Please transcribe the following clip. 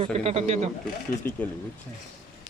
Tata দিয়ে দাও। একটু ক্রিটিক্যালি, বুঝছেন?